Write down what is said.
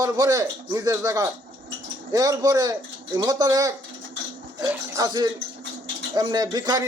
পরে নিজের জায়গা। এরপরে মোতালেক আসিল এমনি ভিখারি।